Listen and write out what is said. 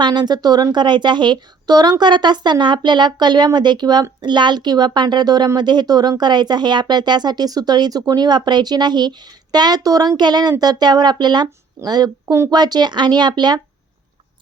पानांचं तोरण करायचं आहे. तोरण करत असताना आपल्याला कलव्यामध्ये किंवा लाल किंवा पांढऱ्या दोऱ्यामध्ये हे तोरण करायचं आहे. आपल्याला त्यासाठी सुतळी चुकूनही वापरायची नाही. त्या तोरण केल्यानंतर त्यावर आपल्याला कुंकवाचे आणि आपल्या.